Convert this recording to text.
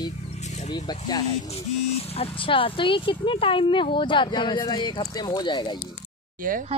अभी बच्चा है ये। अच्छा, तो ये कितने टाइम में हो जाते हैं? ज़्यादा एक हफ्ते में हो जाएगा ये।